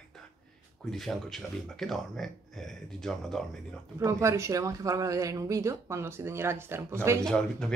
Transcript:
Qui di fianco c'è la bimba che dorme, di giorno dorme, di notte un po' Prima o poi riusciremo anche a farvela vedere in un video, quando si degnerà di stare un po' sveglia. No,